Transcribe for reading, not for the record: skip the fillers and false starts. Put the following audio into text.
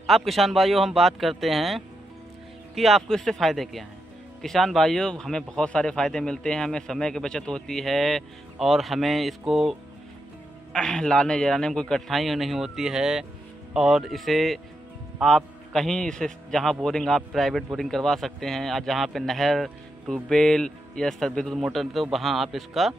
आप किसान भाइयों, हम बात करते हैं कि आपको इससे फ़ायदे क्या हैं। किसान भाइयों, हमें बहुत सारे फ़ायदे मिलते हैं, हमें समय की बचत होती है और हमें इसको लाने जाने में कोई कठिनाई नहीं होती है। और इसे आप कहीं इसे जहाँ बोरिंग आप प्राइवेट बोरिंग करवा सकते हैं, और जहाँ पे नहर, ट्यूबवेल या विद्युत मोटर, तो वहाँ आप इसका।